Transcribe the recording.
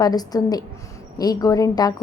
పరుస్తుంది ఈ గోరింటాకు.